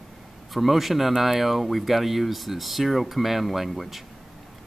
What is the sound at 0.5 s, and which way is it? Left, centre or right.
Speech, centre.